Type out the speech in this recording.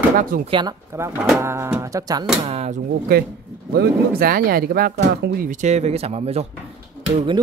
Các bác dùng khen lắm, các bác bảo là chắc chắn là dùng ok. Với mức giá như này thì các bác không có gì phải chê về cái sản phẩm này rồi. Từ cái nước.